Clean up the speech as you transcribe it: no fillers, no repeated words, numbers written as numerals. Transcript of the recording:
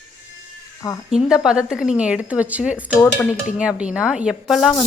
இந்த பதத்துக்கு நீங்கள் எடுத்து வச்சு ஸ்டோர் பண்ணிக்கிட்டீங்க அப்படின்னா எப்போல்லாம்.